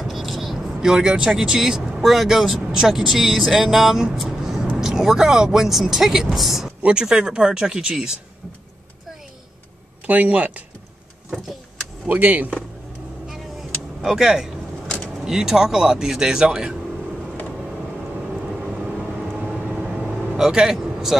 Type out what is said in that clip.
E. Cheese. You want to go to Chuck E. Cheese? We're going to go Chuck E. Cheese and we're going to win some tickets. What's your favorite part of Chuck E. Cheese? Playing. Playing what? Game. What game? I don't know. Okay. You talk a lot these days, don't you? Okay, so.